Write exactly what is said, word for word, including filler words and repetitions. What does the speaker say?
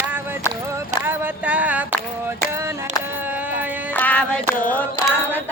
આવજો ભાવતા ભોજન લય. આવજો. ભાવતા.